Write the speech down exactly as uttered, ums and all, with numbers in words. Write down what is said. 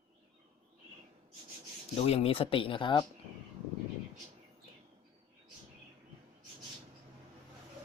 ดูอย่างมีสตินะครับ